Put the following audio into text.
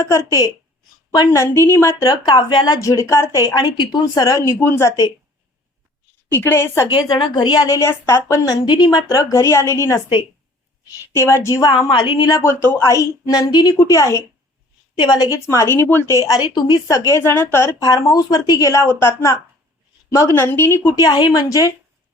करते, पण नंदिनी मात्र काव्याला झिडकारते आणि तिथून सरळ निघून जाते. इकडे सगळेजण घरी आलेले असतात, पण नंदिनी मात्र घरी आलेली नसते. तेव्हा जीवा मालिनीला बोलतो, आई, नंदिनी कुठे आहे? तेव्हा लगेच मालिनी बोलते, अरे तुम्ही सगळेजण तर फार्म हाऊस वरती गेला होतात ना, मग नंदिनी कुठे आहे म्हणजे?